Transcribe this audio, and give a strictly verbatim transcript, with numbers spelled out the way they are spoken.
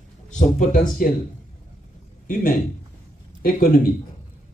Son potentiel humain, économique.